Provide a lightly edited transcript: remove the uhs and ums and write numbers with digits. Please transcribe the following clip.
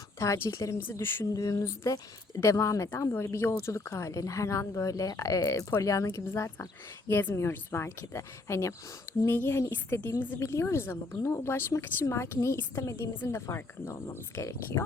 Tercihlerimizi düşündüğümüzde devam eden böyle bir yolculuk hali. Hani her an böyle Pollyanna gibi zaten gezmiyoruz belki de. Hani neyi hani istediğimizi biliyoruz ama buna ulaşmak için belki neyi istemediğimizin de farkında olmamız gerekiyor.